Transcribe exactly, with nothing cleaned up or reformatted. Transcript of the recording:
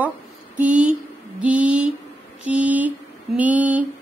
की, गी, ची, मी।